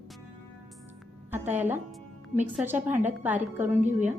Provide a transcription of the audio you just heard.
आता याला मिक्सरच्या भांड्यात बारीक करून घेऊया.